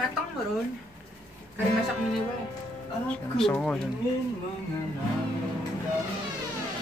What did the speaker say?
Mateng meureun. Kari masak mini wae. Jam 09.00.